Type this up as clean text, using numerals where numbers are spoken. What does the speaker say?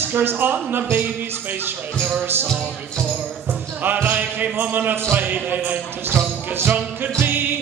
Whiskers on a baby's face I never saw before. And I came home on a Friday night as drunk as drunk could be.